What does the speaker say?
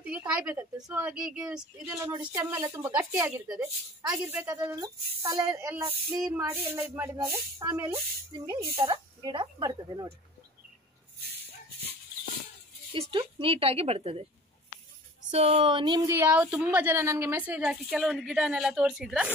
ಕಾಯ್ಬೇಕಾಗ್ತದೆ. So ಹಾಗೆ ಈಗ ಇದೆಲ್ಲ ನೋಡಿ ಸ್ಟೆಮ್ ಎಲ್ಲ ತುಂಬ ಗಟ್ಟಿಯಾಗಿರ್ತದೆ. ಆಗಿರ್ಬೇಕಾದ್ರೆ ಅದನ್ನು ತಲೆ ಎಲ್ಲ ಕ್ಲೀನ್ ಮಾಡಿ ಎಲ್ಲ ಇದು ಮಾಡಿದ್ಮೇಲೆ ಆಮೇಲೆ ನಿಮಗೆ ಈ ಥರ ಗಿಡ ಬರ್ತದೆ ನೋಡಿ, ಇಷ್ಟು ನೀಟಾಗಿ ಬರ್ತದೆ. ಸೊ ನಿಮ್ಗೆ ಯಾವ ತುಂಬ ಜನ ನನಗೆ ಮೆಸೇಜ್ ಹಾಕಿ ಕೆಲವೊಂದು ಗಿಡನೆಲ್ಲ ತೋರಿಸಿದ್ರ.